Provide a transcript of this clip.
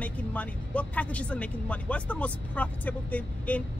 Making money? What packages are making money? What's the most profitable thing in